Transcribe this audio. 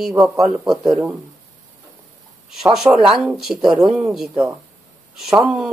কল্পতরুম শশলাঞ্ছিত রঞ্জিত।